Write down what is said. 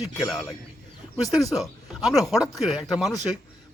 শিক্ষা নেওয়া লাগবে, বুঝতে পারছো? আমরা হঠাৎ করে একটা মানুষের।